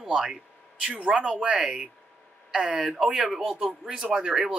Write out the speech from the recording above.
Light to run away. And, oh yeah, well, the reason why they were able